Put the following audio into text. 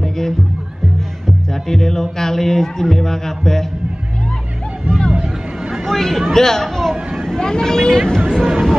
Iki jadi lokale istimewa kabeh. Aku iki. Ya.